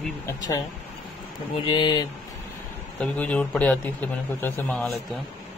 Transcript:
भी अच्छा है, बट मुझे कभी कोई ज़रूरत पड़ जाती है, इसलिए मैंने सोचा इसे मंगा लेते हैं।